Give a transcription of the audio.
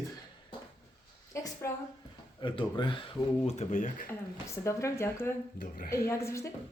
Як справа? Добре, у тебе як? Все добре, дякую. Добре. Як завжди?